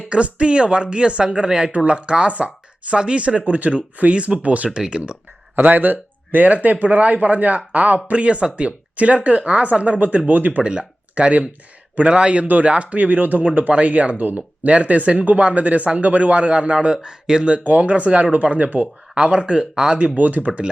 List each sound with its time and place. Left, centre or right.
0.1 s a man's voice: right
1.5 s speech: right
1.7 s a man's voice: right
4.9 s a man's voice: right
5.6 s speech: right
6.8 s speech: right
8.1 s speech: right
9.8 s speech: right
10.6 s speech: right
13.7 s speech: right
14.2 s a man's voice: right
17.6 s speech: right
19.3 s a man's voice: right
20.1 s speech: right